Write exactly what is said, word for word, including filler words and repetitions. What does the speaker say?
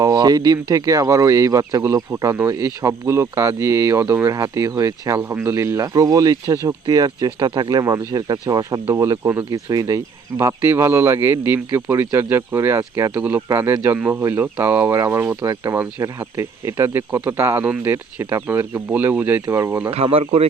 সেই ডিম থেকে আবারও এই বাচ্চাগুলো ফোটানো, এই সবগুলো কাজই এই অদমের হাতেই হয়েছে আলহামদুলিল্লাহ। প্রবল ইচ্ছা শক্তি আর চেষ্টা থাকলে মানুষের কাছে অসাধ্য বলে কোনো কিছুই নেই। ভাবতেই ভালো লাগে ডিমকে পরিচর্যা করে আজকে এতগুলো প্রাণের জন্ম হইলো, তাও আবার আমার মতো একটা মানুষের হাতে। এটা যে কতটা আনন্দের সেটা আপনাদেরকে বলে বুঝাইতে পারবো না। খামার করে।